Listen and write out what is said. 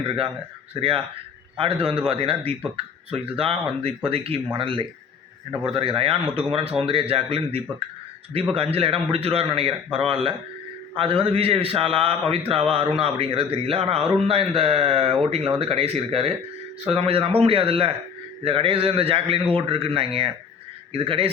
இருக்காங்க. சரியா? அடுத்து வந்து பார்த்தீங்கன்னா தீபக். ஸோ இதுதான் வந்து இப்போதைக்கு மனநிலை என்னை பொறுத்த வரைக்கும். Rayon, Muthukumaran, Soundarya, Jacqueline, Deepak. So Deepak 5ல் இடம் பிடிச்சிருவாருன்னு நினைக்கிறேன். பரவாயில்ல. அது வந்து விஜய் விஷாலா, பவித்ராவா, அருணா அப்படிங்கிறது தெரியல. ஆனால் அருண் தான் இந்த ஓட்டிங்கில் வந்து கடைசி இருக்கார். ஸோ நம்ம இதை நம்ப முடியாதுல்ல. இதை கடைசி இந்த ஜாக்லினுக்கு ஓட்டு இருக்குன்னாங்க. இது கடைசி.